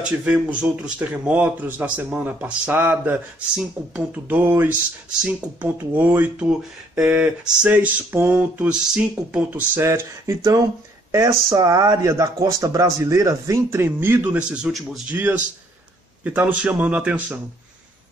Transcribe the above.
Tivemos outros terremotos na semana passada, 5.2, 5.8, 6 pontos, 5.7. Então, essa área da costa brasileira vem tremido nesses últimos dias e está nos chamando a atenção.